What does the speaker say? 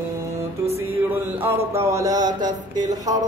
تثير الأرض ولا تسقي الحرث.